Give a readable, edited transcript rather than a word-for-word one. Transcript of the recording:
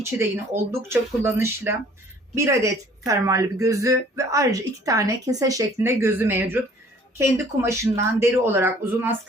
İçi de yine oldukça kullanışlı. Bir adet fermuarlı bir gözü ve ayrıca iki tane kese şeklinde gözü mevcut. Kendi kumaşından deri olarak uzun askı.